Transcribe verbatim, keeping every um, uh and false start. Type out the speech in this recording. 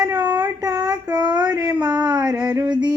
ઠાકોર મારા. રુદિ.